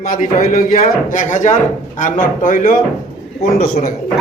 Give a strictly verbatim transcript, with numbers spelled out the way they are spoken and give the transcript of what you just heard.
মাদিটা হইল গিয়া এক হাজার আর নটটা হইল পনেরোশো টাকা।